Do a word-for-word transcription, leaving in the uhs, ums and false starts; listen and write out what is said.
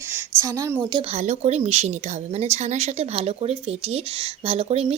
ছানার মধ্যে ভালো করে মিশিয়ে নিতে হবে, মানে ছানার সাথে ভালো করে ফেটিয়ে ভালো করে।